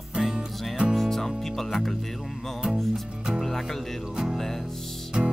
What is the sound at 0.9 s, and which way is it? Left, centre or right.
Speech, centre.